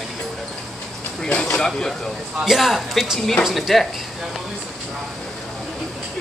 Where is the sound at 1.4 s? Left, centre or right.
Centre.